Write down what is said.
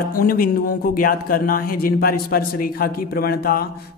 उन बिंदुओं को ज्ञात करना है जिन पर स्पर्श रेखा की प्रवणता।